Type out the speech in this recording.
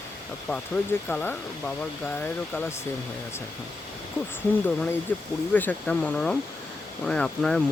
আর পাথরের যে কালার, বাবার গায়েরও কালার সেম হয়ে গেছে এখন। খুব সুন্দর, মানে এই যে পরিবেশ একটা মনোরম, মানে আপনার।